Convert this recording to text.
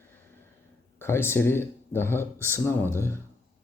Kayseri daha ısınamadı.